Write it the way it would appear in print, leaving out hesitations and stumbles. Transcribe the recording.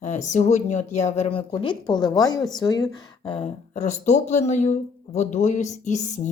Сьогодні от я вермикуліт поливаю цією розтопленою водою із снігу.